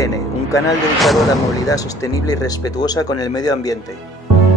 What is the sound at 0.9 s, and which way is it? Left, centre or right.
Speech, centre.